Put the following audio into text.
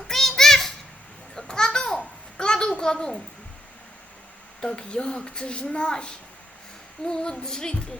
Ти йдеш? Кладу. Кладу, кладу. Так як? Це ж наші. Ну от житель.